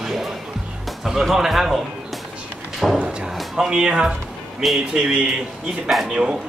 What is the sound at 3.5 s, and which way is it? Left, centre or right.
Speech, centre.